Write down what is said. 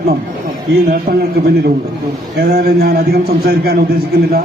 ഈ നേട്ടങ്ങൾക്ക് പിന്നിലുണ്ട്. ഏതായാലും ഞാൻ അധികം സംസാരിക്കാൻ ഉദ്ദേശിക്കുന്നില്ല.